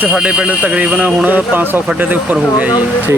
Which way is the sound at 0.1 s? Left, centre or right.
Centre.